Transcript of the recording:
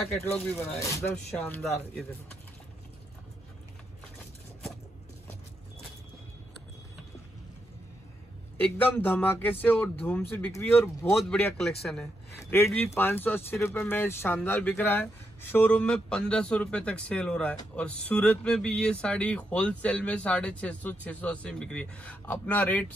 Catalogue भी बना है एकदम शानदार। ये देखो, एकदम धमाके से और धूम से बिक्री और बहुत बढ़िया कलेक्शन है। रेट भी 580 रुपए में शानदार बिक रहा है। शोरूम में 1500 रुपए तक सेल हो रहा है और सूरत में भी ये साड़ी होलसेल में 650, 680 में बिक रही है। अपना रेट।